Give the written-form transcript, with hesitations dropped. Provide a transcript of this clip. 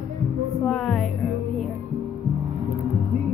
Fly over here.